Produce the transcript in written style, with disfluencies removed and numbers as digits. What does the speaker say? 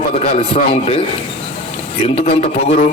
పథకాలు ఇస్తా ఉంటే ఎందుకంత పొగరు?